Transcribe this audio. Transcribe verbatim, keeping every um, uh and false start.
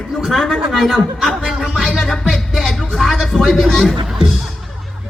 ลูกค้านั่งยังไงเรา อับเป็นทำไมล่ะถ้าเป็ดแดดลูกค้าก็สวยไปไง